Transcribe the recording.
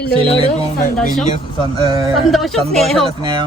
വലിയ സന്തോഷം, സ്നേഹം.